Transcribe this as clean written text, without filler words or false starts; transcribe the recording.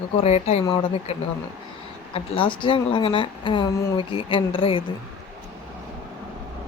കുറേ ടൈം അവിടെ നിൽക്കേണ്ടി വന്നു. അറ്റ് ലാസ്റ്റ് ഞങ്ങളങ്ങനെ മൂവിക്ക് എന്റർ ചെയ്ത്.